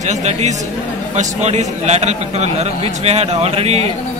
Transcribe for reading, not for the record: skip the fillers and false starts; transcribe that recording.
That is, first cord is lateral pectoral nerve, which we had already